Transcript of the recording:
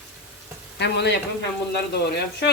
Hem bunu yapıyorum hem bunları doğruyorum. Şöyle.